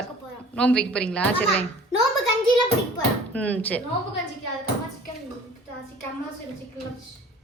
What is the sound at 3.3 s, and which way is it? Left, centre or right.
Speech, centre.